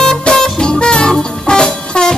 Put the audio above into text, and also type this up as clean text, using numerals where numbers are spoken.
(no speech)